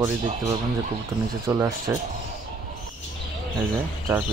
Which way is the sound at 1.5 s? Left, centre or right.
Centre.